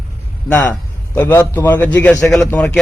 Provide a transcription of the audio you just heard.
না, কইবা তোমাকে জিজ্ঞাসা গেলে তোমার।